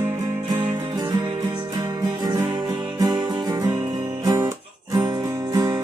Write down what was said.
(no speech)